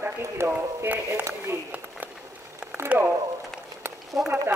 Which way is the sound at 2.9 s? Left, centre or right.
Right.